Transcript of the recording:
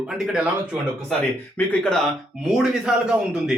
అంటే ఇక్కడ ఎలా చూడండి ఒకసారి, మీకు ఇక్కడ మూడు విధాలుగా ఉంటుంది.